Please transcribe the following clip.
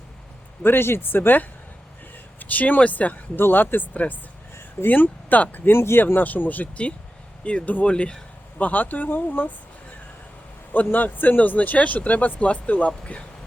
Бережіть себе, вчимося долати стрес. Він є в нашому житті і доволі багато його у нас. Однак це не означає, що треба скласти лапки.